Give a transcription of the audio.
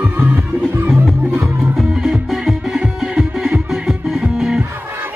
(no speech)